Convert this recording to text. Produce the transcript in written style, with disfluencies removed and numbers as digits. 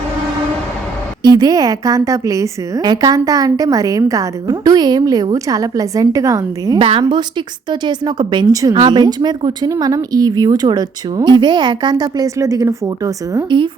ఇదే ఏకాంత ప్లేస్. ఏకాంత అంటే మరేం కాదు, చుట్టూ ఏం లేవు, చాలా ప్లెజెంట్ గా ఉంది. బ్యాంబూ స్టిక్స్ తో చేసిన ఒక బెంచ్ ఉంది. ఆ బెంచ్ మీద కూర్చుని మనం ఈ వ్యూ చూడొచ్చు. ఇవే ఏకాంత ప్లేస్ లో దిగిన ఫొటోస్. ఈ